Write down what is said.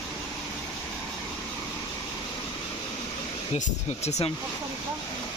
Yes, వచ్చేసాం.